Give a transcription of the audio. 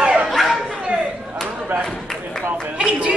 I remember back in Final Fantasy. Hey, do